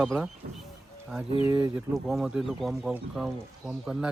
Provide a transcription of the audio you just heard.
આપણે આજે જેટલું કોમ હતું એટલું કોમ કોમ કોમ કરી.